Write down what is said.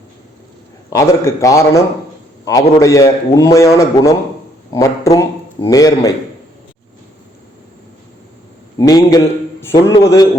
அதற்கு காரணம் அவருடைய உண்மையான குணம் மற்றும் நேர்மை. நீங்கள் சொல்லுவது.